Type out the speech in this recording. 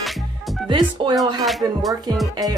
This oil had been working a